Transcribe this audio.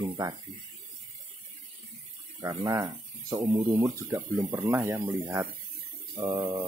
Tadi. Karena seumur-umur juga belum pernah ya melihat.